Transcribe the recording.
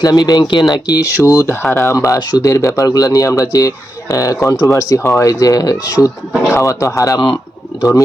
ইসলামী ব্যাংকে নাকি সুদ হারাম বা সুদের ব্যাপারগুলো নিয়ে আমরা যে কন্ট্রোভার্সি হয় যে সুদ খাওয়া তো হারাম, ধর্মীয়।